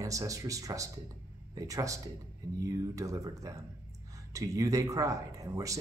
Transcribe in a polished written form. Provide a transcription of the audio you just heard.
Ancestors trusted. They trusted, and you delivered them. To you they cried and were saved.